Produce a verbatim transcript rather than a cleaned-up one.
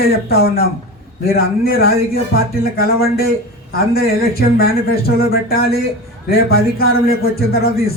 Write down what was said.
చెప్తా ఉన్నాం, మీరు అన్ని రాజకీయ పార్టీలను కలవండి, అందరు ఎలక్షన్ మేనిఫెస్టోలో పెట్టాలి. రేపు అధికారంలోకి వచ్చిన తర్వాత ఈ.